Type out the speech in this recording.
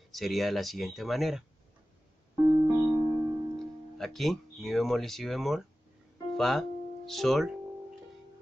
Sería de la siguiente manera. Aquí, mi bemol y si bemol, fa, sol.